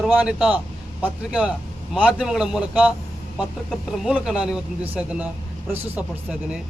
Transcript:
ಗೌರವಾನ್ವಿತ ಪತ್ರಿಕಾ ಮಾಧ್ಯಮಗಳ ಮೂಲಕ, ಪತ್ರಕರ್ತರ ಮೂಲಕ ನಾನು ಇವತ್ತಿನ ದಿವಸ ಇದನ್ನು ಪ್ರಸ್ತುತಪಡಿಸ್ತಾ ಇದ್ದೀನಿ.